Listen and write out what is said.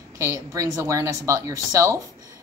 Okay, it brings awareness about yourself.